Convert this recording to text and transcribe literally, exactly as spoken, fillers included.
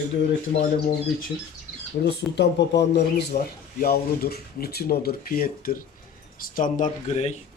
Evde üretimhanem olduğu için. Burada sultan papağanlarımız var. Yavrudur, lutinodur, piyettir, standart grey.